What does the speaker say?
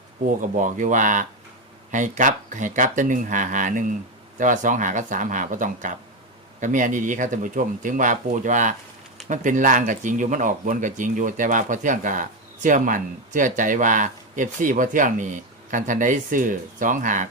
ปู่ก็บอกอยู่ว่า ให้กลับแต่1551แต่ว่า25กับ35บ่ต้องกลับ ก็แม่นดีๆครับท่านผู้ชม ถึงว่าปู่จะว่า มันเป็นลางก็จริงอยู่มันออกบนก็จริงอยู่ แต่ว่าพอเที่ยงก็เชื่อมั่นเชื่อใจว่า FC พอเที่ยงนี่คันท่านใดซื้อ25